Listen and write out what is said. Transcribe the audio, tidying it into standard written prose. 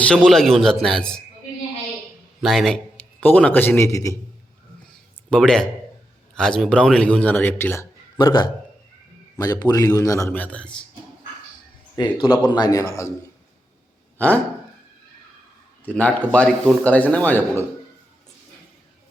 शंभूला घेऊन जात नाही आज. नाही नाही, बघू ना कशी नेते ती. बबड्या, आज मी ब्राउनीला घेऊन जाणार एकटीला, बरं का? माझ्या पोरीला घेऊन जाणार मी आता आज. ए, तुला पण नाही नेणार आज मी. हां, ते नाटकं बारीक तोंड करायचं नाही माझ्या पुढं.